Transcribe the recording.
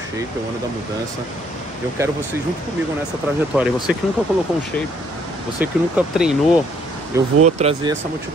Shape, é o ano da mudança. Eu quero você junto comigo nessa trajetória. Você que nunca colocou um shape, você que nunca treinou, eu vou trazer essa motivação.